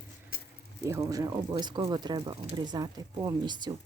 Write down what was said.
Його вже обов'язково треба обрізати повністю.